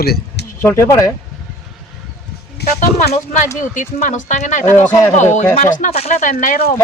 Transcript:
চলতে পারে। তা তো মানুষ নাই, ডিউটিত মানুষ থাকে নাই, তা তো সম্ভব। মানুষ না থাকলে তো এমনি।